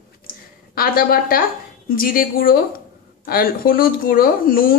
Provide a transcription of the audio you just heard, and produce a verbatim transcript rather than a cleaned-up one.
আদা বাটা, জিরে গুঁড়ো আর হলুদ গুঁড়ো, নুন।